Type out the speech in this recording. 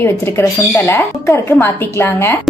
வச்சிருக்கிற சுண்டலை குக்கருக்கு மாத்திக்கலாங்க.